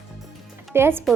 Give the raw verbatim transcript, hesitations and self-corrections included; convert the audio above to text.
त्याचबरोबर.